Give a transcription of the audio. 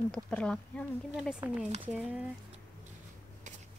Untuk perlaknya mungkin sampai sini aja.